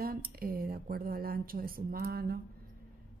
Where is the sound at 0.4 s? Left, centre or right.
Right.